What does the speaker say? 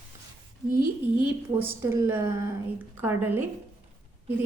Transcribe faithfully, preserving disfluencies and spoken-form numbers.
ಈ ಈ ಪೋಸ್ಟಲ್ ಇದು ಕಾರ್ಡಲ್ಲಿ. ಇದು.